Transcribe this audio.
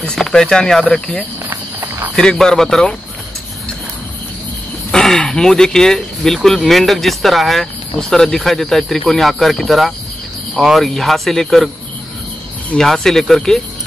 इसकी पहचान याद रखिए। फिर एक बार बता रहा हूँ, मुंह देखिए बिल्कुल मेंढक जिस तरह है उस तरह दिखाई देता है, त्रिकोणीय आकार की तरह। और यहाँ से लेकर के।